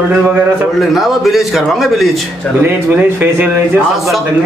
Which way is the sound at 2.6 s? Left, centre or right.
Right.